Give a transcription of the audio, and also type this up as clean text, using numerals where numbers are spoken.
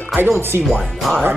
I don't see why not.